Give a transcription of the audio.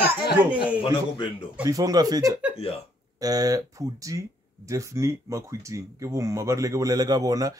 Gona ko Bendo. Before nka fetša. Phuti Daphne Makhwiting ke bomma ba rile ke bolele ka bona.